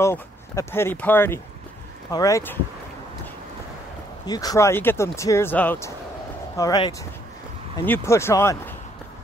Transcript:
A pity party, all right? You cry, you get them tears out, all right? And you push on.